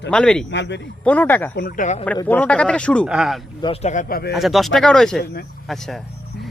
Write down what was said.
Mulberry. Mulberry. 15 টাকা। 15 টাকা। মানে 15 টাকা থেকে শুরু? হ্যাঁ, 10 টাকায় পাবে। আচ্ছা, 10 টাকাও রয়েছে। আচ্ছা।